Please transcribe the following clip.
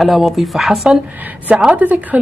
على وظيفة حصل، سعادتك.